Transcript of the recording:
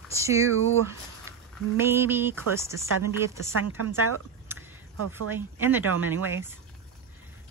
To maybe close to 70 if the sun comes out, hopefully, in the dome anyways.